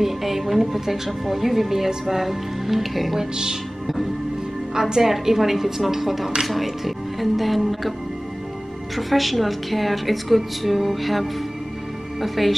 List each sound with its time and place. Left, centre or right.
0.0 s a woman's voice: centre
3.2 s speech: right
5.0 s a woman's voice: centre
8.9 s a woman's voice: centre